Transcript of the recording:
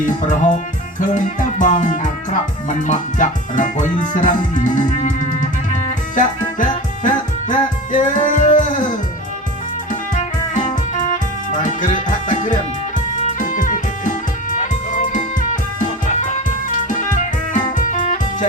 ប្រហុក ឃើញតែបងអាក្រក់ មិនមកចាក់រអុយស្រី ចាក់ ចាក់ ចាក់ ចាក់ យេ បានគ្រឹះហតាគ្រឿន។ ចា